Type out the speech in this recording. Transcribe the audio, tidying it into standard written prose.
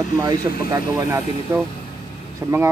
At maayos ang pagkagawa natin ito. Sa mga